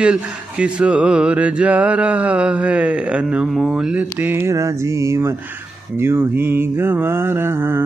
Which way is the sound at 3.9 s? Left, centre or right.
Right.